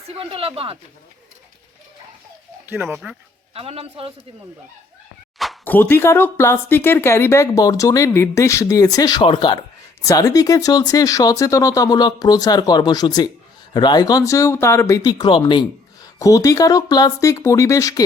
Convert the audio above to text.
শিবনটোলা বাঁধ। কি নাম আপনার? আমার নাম সরস্বতী মণ্ডল। ক্ষতিকারক প্লাস্টিকের ক্যারিব্যাগ বর্জনের নির্দেশ দিয়েছে সরকার। চারিদিকে চলছে সচেতনতামূলক প্রচার কর্মসূচি। রায়গঞ্জেও তার ব্যতিক্রম নেই। ক্ষতিকারক প্লাস্টিক পরিবেশকে।